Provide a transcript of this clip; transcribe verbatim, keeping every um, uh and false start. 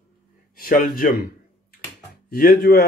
शलजम। ये जो है।